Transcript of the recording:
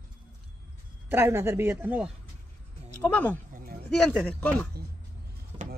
Traje una servilleta nueva. Comamos. Siéntese, coma.